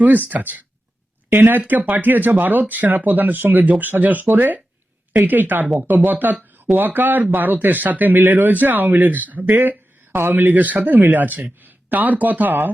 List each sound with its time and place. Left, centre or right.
0.0 s speech: right
1.3 s speech: right